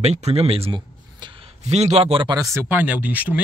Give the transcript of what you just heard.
Bem premium mesmo. Vindo agora para seu painel de instrumentos.